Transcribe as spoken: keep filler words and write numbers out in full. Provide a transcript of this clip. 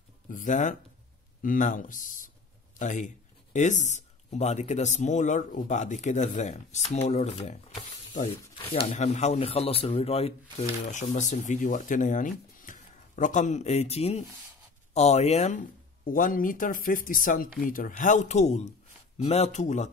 The mouse اهي is وبعد كده smaller وبعد كده than، smaller than. طيب، يعني إحنا بنحاول نخلص ال rewrite عشان بس الفيديو وقتنا يعني. رقم تمنتاشر، I am one meter fifty centimeter، how tall؟ ما طولك؟